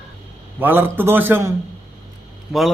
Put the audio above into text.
വളർത്തു ദോഷം.